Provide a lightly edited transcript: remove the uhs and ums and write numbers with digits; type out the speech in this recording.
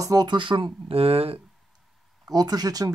Aslında o tuş için.